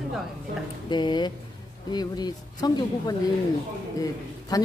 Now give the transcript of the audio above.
신정입니다. 네, 우리 성규 후보님, 네,